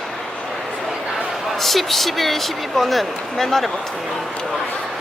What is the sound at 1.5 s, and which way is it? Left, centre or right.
Speech, centre.